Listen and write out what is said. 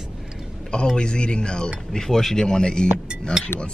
Always eating now. Before she didn't want to eat. Now she wants.